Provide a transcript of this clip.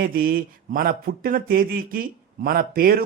అనేది మన పుట్టిన తేదీకి మన పేరు.